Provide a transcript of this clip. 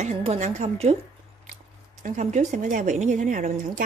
Hạnh quên ăn không trước. Ăn không trước xem cái gia vị nó như thế nào rồi mình hẳn chấm.